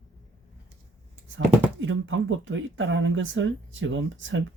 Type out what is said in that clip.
이런 방법도 있다라는 것을 지금.